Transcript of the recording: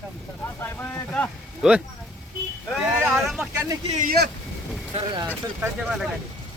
होय.